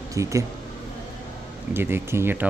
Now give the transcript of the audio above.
ठीक है। ये देखें, ये।